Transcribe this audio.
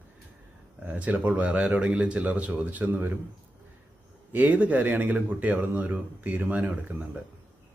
ചിലപ്പോൾ വേറെ ആരോടെങ്കിലും ചിലർ ചോദിച്ചെന്ന് വരും. ഏത് കാര്യമാണെങ്കിലും കുട്ടി അവിടെ നിന്നൊരു തീരുമാനം എടുക്കുന്നുണ്ട്.